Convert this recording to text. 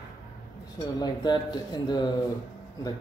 So like that, in the